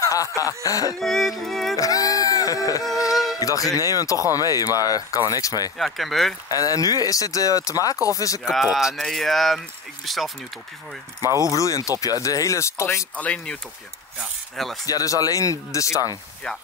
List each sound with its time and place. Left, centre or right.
0.0 s a sound: left
0.7 s speech: left
0.9 s speech: centre
1.8 s music: left
2.9 s speech: left
5.8 s speech: centre
6.5 s speech: left
8.7 s speech: centre
11.1 s speech: left
13.1 s speech: centre
14.9 s speech: left
16.4 s speech: centre